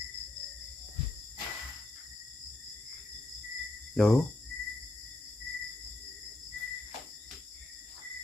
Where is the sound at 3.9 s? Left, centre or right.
Centre.